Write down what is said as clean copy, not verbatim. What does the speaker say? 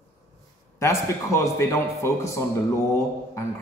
That's because they don't focus on the law and